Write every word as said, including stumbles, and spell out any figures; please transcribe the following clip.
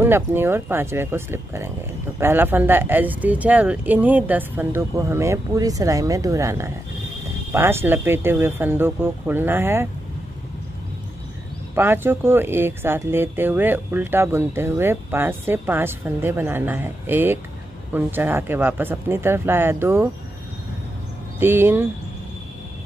अपनी ओर पांचवें को स्लिप करेंगे। तो पहला फंदा एज स्टिच है और इन्हीं दस फंदों को हमें पूरी सिलाई में दोहराना है। पांच लपेटे हुए फंदों को खोलना है, पांचों को एक साथ लेते हुए उल्टा बुनते हुए पांच से पांच फंदे बनाना है। एक उन चढ़ा के वापस अपनी तरफ लाया, दो, तीन,